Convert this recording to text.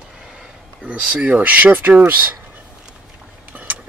You're going to see our shifters.